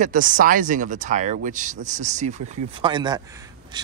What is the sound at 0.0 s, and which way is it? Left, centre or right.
Speech, right.